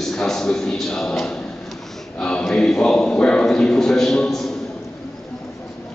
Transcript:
Discuss with each other. Maybe, well, where are the new professionals?